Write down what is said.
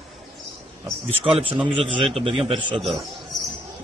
Δυσκόλεψε νομίζω τη ζωή των παιδιών περισσότερο.